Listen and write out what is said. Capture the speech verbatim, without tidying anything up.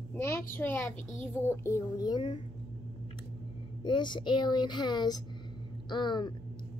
Next we have Evil Alien. This alien has um.